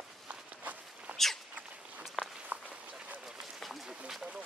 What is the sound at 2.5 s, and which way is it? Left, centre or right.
Walk, right.